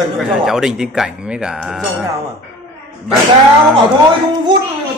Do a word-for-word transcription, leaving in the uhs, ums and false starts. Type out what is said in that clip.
Cháu Đình Thanh Cảnh với cả bác. Sao bảo thôi không vút.